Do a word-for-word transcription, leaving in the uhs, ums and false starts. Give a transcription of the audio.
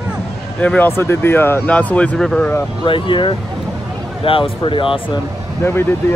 And we also did the uh, Not So Lazy River uh, right here. That was pretty awesome. Then we did the